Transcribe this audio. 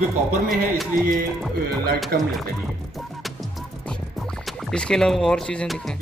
Copper में है इसलिए ये लाइट कम लेता है। इसके अलावा और चीज़ें दिखाएं।